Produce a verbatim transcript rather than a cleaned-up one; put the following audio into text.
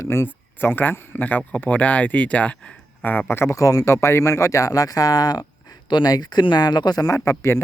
หนึ่งสองครั้งนะครับก็พอได้ที่จะ อ่าประคับประคองต่อไปมันก็จะราคาตัวไหนขึ้นมาเราก็สามารถปรับเปลี่ยน